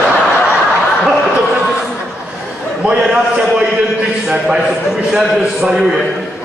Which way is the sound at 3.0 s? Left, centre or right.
Centre.